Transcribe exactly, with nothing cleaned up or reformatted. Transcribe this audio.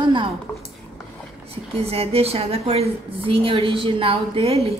Se quiser deixar da corzinha original dele.